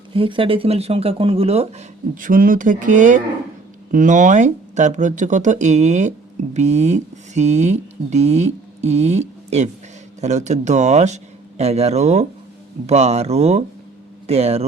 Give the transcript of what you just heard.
Hexadecimal সংখ্যা কোনগুলো? 0 থেকে 9, তারপর হচ্ছে কত? A B C D E F, তাহলে হচ্ছে 10, 11, 12, 13।